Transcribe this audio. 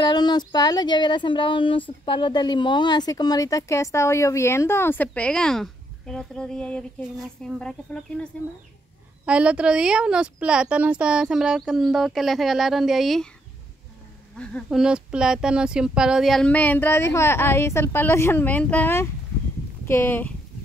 Unos palos, ya hubiera sembrado unos palos de limón, así como ahorita que ha estado lloviendo, se pegan. El otro día yo vi que vino a sembrar, ¿qué fue lo que vino a sembrar? El otro día unos plátanos estaba sembrando que les regalaron de ahí. Unos plátanos y un palo de almendra, dijo, ahí está el palo de almendra, ¿eh? Que